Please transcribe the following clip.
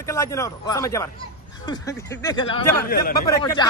Laa jënd oto sama jabar. Dégg la. Jabar ba pare.